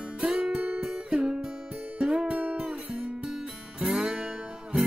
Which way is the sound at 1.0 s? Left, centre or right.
Right.